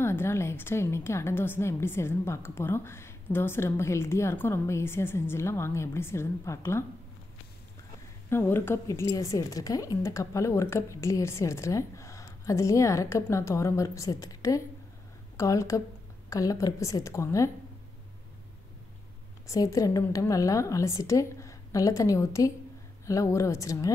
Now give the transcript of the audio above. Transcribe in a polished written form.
Athira life style. இன்றைக்கி அடை தோசை தான் எப்படி செய்கிறதுன்னு பார்க்க போகிறோம். தோசை ரொம்ப ஹெல்த்தியாக இருக்கும், ரொம்ப ஈஸியாக செஞ்சிடலாம். வாங்க எப்படி செய்கிறதுன்னு பார்க்கலாம். நான் ஒரு கப் இட்லி அரிசி எடுத்திருக்கேன். இந்த கப்பால் ஒரு கப் இட்லி அரிசி எடுத்துருக்கேன். அதுலேயே அரை கப் நான் துவரம் பருப்பு சேர்த்துக்கிட்டு கால் கப் கடலப்பருப்பு சேர்த்துக்கோங்க. சேர்த்து 2-3 டைம் நல்லா அலசிட்டு நல்ல தண்ணி ஊற்றி நல்லா ஊற வச்சுருங்க.